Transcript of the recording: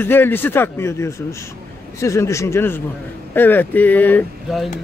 %50'si takmıyor diyorsunuz. Sizin düşünceniz bu. Evet. Cahil.